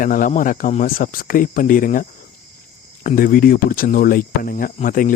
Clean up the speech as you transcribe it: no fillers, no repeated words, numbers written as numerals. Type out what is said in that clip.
சேனலை மறக்காமல் சப்ஸ்கிரைப் பண்ணிடுங்க. இந்த வீடியோ பிடிச்சிருந்தோ லைக் பண்ணுங்கள். மற்றவங்களுக்கு.